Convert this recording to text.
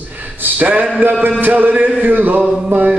Stand up and tell it if you love my